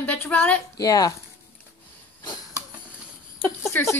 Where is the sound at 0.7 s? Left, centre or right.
Left.